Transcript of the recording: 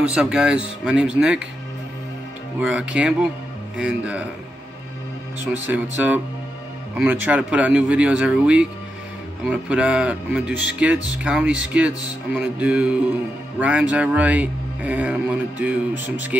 What's up, guys? My name's Nick. We're Campbell, and I just want to say what's up. I'm going to try to put out new videos every week. I'm going to do skits, comedy skits. I'm going to do rhymes I write, and I'm going to do some skate.